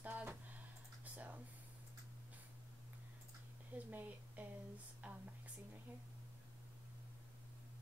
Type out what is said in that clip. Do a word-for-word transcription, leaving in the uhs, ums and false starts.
Dog. So his mate is um, Maxine right here.